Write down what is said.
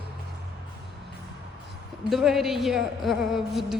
Двері є в